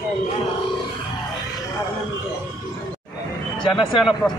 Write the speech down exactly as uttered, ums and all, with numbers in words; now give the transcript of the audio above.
Janasena.